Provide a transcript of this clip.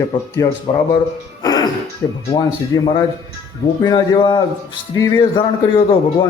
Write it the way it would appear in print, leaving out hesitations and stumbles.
પ્રત્યક્ષ, બરાબર, કે ભગવાન શ્રીજી મહારાજ ગોપીના જેવા સ્ત્રી વેશ ધારણ કર્યો હતો ભગવાન.